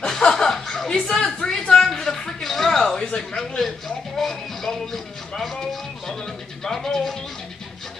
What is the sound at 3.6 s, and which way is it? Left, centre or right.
Speech, centre.